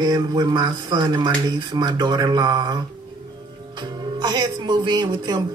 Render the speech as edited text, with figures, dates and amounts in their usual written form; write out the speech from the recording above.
In with my son and my niece and my daughter-in-law. I had to move in with them.